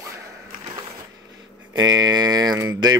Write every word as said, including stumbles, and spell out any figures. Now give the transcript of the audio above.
And they